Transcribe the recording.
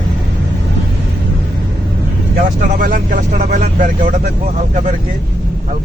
ক্লাসটা বাইলান, ক্লাসটা বাইলান, ব্যারকে ওটা দেখবো, হালকা ব্যারকে। হালকা।